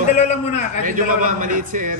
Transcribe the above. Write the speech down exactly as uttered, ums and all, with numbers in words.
Dalawa lang muna. Kahit Medyo yung dalawa lang muna. Maliit si Eric.